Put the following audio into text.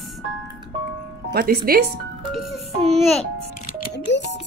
What is this? This is snake. This.